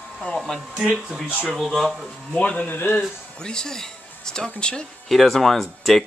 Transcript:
I don't want my dick to be shriveled up more than it is. What did he say? He's talking shit? He doesn't want his dick.